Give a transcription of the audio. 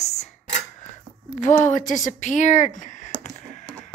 Whoa, it disappeared.